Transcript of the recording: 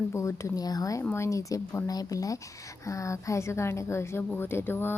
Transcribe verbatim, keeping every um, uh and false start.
বহুত ধুনীয়া হয়। মই নিজে বনাই পেলাই খাইছোঁ কাৰণে কৈছোঁ। বহুতেতো।